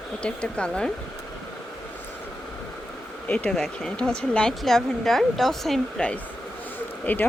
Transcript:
এটা একটা কালার, এটা দেখেন, এটা হচ্ছে লাইট ল্যাভেন্ডার, এটাও সেম প্রাইস। এটা।